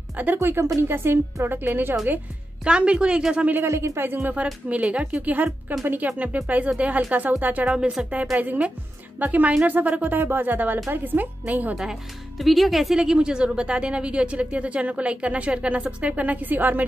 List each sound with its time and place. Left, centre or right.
0.4 s a woman's voice: right
2.6 s a woman's voice: centre
3.6 s speech: right
4.6 s speech: right
7.7 s a woman's voice: centre
8.1 s speech: right
11.7 s speech: centre
12.9 s speech: centre; by 16.8 s right